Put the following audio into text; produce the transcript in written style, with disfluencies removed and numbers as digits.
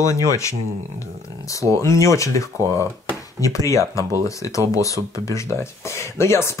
Не очень сложно, не очень легко, неприятно было этого босса побеждать. Но я